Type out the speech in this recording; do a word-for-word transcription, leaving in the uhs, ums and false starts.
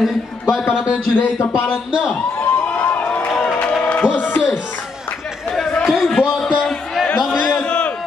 Vai para a minha direita, para não. Vocês, quem vota na minha...